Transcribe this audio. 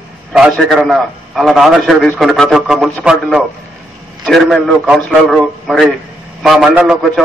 రాజశేఖర్ అన్న అలా ఆదర్శంగా తీసుకొని ప్రతి ఒక్క మున్సిపాలిటీలో చైర్మన్లు, కౌన్సిలర్లు, మరి మా మండలంలోకి వచ్చే.